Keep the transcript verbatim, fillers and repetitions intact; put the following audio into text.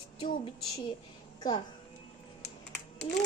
Костюмчиках. Ну,